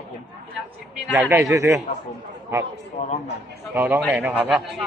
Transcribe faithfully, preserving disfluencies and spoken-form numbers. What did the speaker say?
อยากได้ซื้อ ครับผม ๆครับ ต่อรองหน่อย เราลองได้เนาะครับเนาะ